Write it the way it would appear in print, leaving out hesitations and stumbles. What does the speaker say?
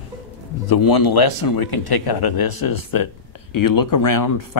The one lesson we can take out of this is that you look around.